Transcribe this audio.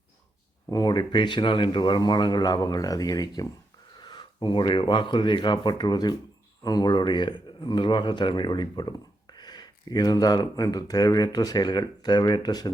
உங்களுடைய பேச்சினால் இன்று வருமானங்கள், லாபங்கள் அதிகரிக்கும். உங்களுடைய வாக்குறுதியை காப்பாற்றுவதில் உங்களுடைய நிர்வாக திறமை வெளிப்படும். இருந்தாலும் இன்று தேவையற்ற செயல்கள், தேவையற்ற.